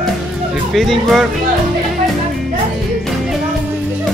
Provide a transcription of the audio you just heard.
The feeding work.